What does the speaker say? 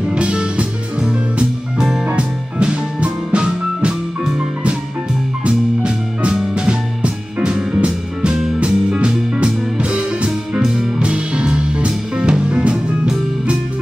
(no speech)